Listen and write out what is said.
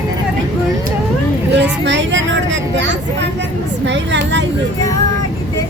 ಸ್ಮೈಲ ನೋಡ್ಬೇಕು, ಡ್ಯಾನ್ಸ್ ಮಾಡ್ಬೇಕು, ಸ್ಮೈಲ್ ಅಲ್ಲ ಇಲ್ಲಿ.